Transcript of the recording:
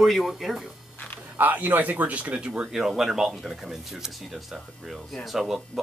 Who are you interviewing? You know, I think we're just going to do, Leonard Maltin's going to come in too because he does stuff at Reelz. Yeah. So